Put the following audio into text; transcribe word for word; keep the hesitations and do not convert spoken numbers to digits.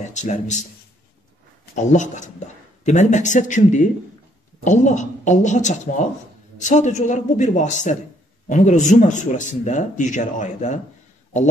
İbaədətçilərimizdir. Allah qatında. Deməli, məqsəd kimdir? Allah. Allaha çatmaq sadəcə olaraq bu bir vasitədir. Ona görə Zumər surəsində digər ayədə Allah